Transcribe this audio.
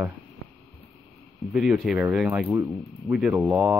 videotape everything. Like we did a lot.